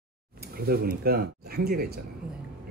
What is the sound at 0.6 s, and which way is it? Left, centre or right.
Speech, right.